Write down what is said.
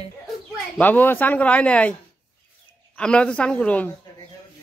বাবু স্নান করা হয় নাই, আমরা তো স্নান করুম।